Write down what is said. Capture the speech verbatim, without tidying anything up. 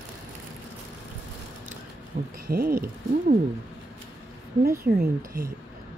Okay, ooh, measuring tape.